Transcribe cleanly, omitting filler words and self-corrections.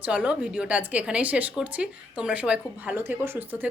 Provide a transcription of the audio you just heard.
চলো ভিডিওটা আজকে এখানেই শেষ করছি। তোমরা সবাই খুব ভালো থেকো, সুস্থ থেকো।